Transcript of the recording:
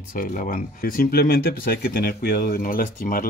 De lavanda. Simplemente pues hay que tener cuidado de no lastimar.